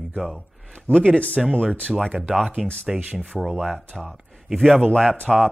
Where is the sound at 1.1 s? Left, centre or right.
Left.